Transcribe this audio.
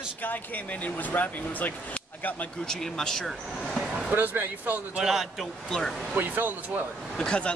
This guy came in and was rapping. He was like, I got my Gucci in my shirt. But it was bad. You fell in the toilet. But I don't flirt. Well, you fell in the toilet. Because I